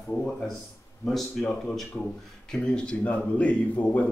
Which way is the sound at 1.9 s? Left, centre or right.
Centre.